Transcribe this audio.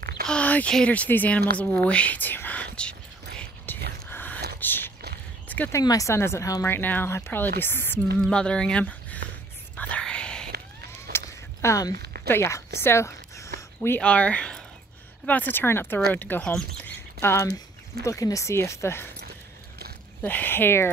Oh, I cater to these animals way too much. Way too much. It's a good thing my son isn't home right now. I'd probably be smothering him. Smothering. But yeah, so we are about to turn up the road to go home. Looking to see if the hare.